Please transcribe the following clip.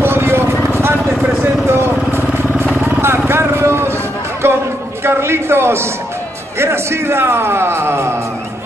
Podio. Antes presento a Carlos con Carlitos Gracida.